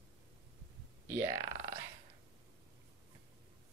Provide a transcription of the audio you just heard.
Yeah.